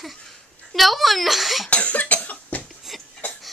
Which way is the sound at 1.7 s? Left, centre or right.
Left.